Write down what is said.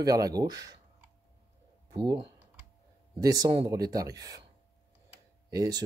Vers la gauche pour descendre les tarifs. Et ce